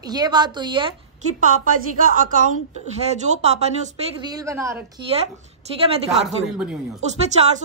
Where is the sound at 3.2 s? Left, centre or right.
Right.